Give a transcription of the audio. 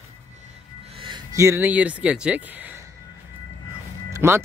Yerine yerisi gelecek. Mantar.